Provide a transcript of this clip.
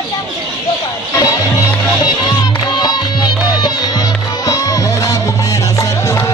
रब मेरा।